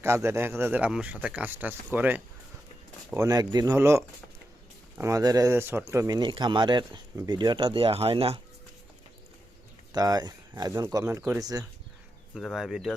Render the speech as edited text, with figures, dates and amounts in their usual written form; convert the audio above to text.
কাজে আমার সাথে কাজ টাজ করে। অনেক দিন হলো আমাদের এই ছোট্ট মিনি খামারের ভিডিওটা দেওয়া হয় না, তাই একজন কমেন্ট করেছে যে ভাই ভিডিও।